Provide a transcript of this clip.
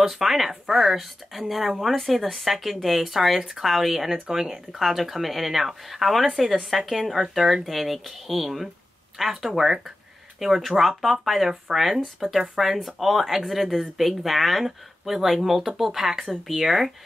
It was fine at first, and then I want to say the second day, sorry, it's cloudy and it's going, the clouds are coming in and out. I want to say the second or third day they came after work. They were dropped off by their friends, but their friends all exited this big van with like multiple packs of beer.